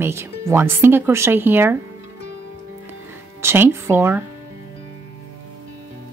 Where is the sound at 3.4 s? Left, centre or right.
Centre.